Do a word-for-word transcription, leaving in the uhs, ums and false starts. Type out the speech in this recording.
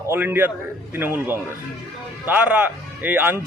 All India Trinamool Congress, তার এই।